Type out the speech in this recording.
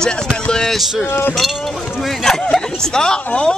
Jackson, that little ass shirt. Stop, ho.